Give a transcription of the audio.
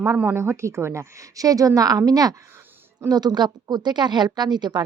আমার মনে হয় ঠিক হয় না। সেই জন্য আমি না নতুন কাকু থেকে আর হেল্পটা নিতে পারি।